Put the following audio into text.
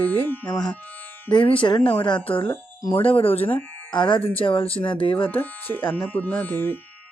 దేవి నమః. దేవి శరన్నవరాత్రుల్లో మూడవ రోజున ఆరాధించవలసిన దేవత శ్రీ అన్నపూర్ణాదేవి.